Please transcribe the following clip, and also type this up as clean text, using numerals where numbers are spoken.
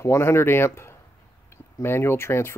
100 amp manual transfer